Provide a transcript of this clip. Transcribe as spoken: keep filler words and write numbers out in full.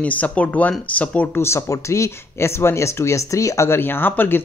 Support one, support two, support three, S one, S two, S three. अगर यहाँ पर गिरता।